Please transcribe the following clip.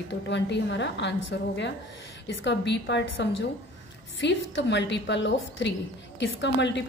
तो 20 हमारा आंसर हो गया। इसका बी पार्ट समझो, fifth multiple of 3, किसका मल्टीपल?